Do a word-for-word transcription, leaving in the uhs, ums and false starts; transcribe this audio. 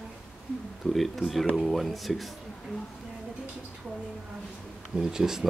two eight two zero one six. Yeah, the thing keeps twirling around. Miniatures.